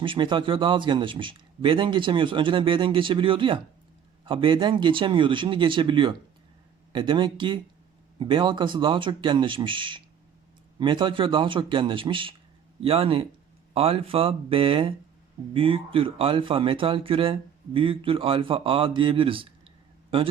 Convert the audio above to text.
Metal küre daha az genleşmiş. B'den geçemiyorsa önceden B'den geçebiliyordu ya. Ha, B'den geçemiyordu. Şimdi geçebiliyor. Demek ki B halkası daha çok genleşmiş. Metal küre daha çok genleşmiş. Yani alfa B büyüktür alfa metal küre büyüktür alfa A diyebiliriz.